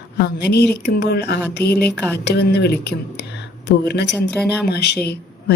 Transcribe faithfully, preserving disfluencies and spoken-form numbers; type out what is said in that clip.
അങ്ങനെയിരിക്കുമ്പോൾ ആദിയിലെ കാറ്റ് വന്ന് വിളിക്കും, പൂർണ്ണചന്ദ്രനാ മാഷേ.